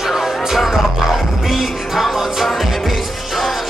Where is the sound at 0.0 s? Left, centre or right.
Centre.